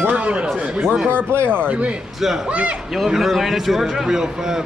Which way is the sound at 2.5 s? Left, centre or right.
Right.